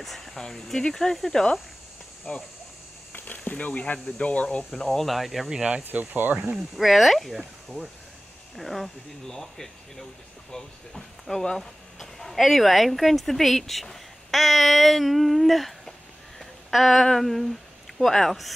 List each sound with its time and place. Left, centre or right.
0.0 s speech: centre
2.3 s speech: left
3.1 s a sound: left
3.6 s speech: left
4.8 s speech: centre
5.9 s speech: right
6.8 s speech: centre
16.3 s a sound: centre
17.0 s speech: centre